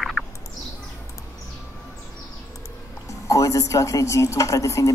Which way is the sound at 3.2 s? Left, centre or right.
Left.